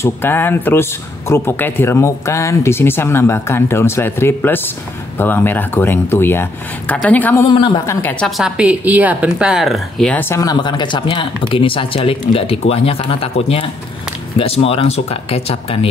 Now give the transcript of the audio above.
Masukkan, terus kerupuknya diremukan. Di sini saya menambahkan daun seledri plus bawang merah goreng tuh ya. Katanya kamu mau menambahkan kecap sapi. Iya, bentar ya. Saya menambahkan kecapnya begini saja, Lik, nggak di kuahnya karena takutnya nggak semua orang suka kecap kan.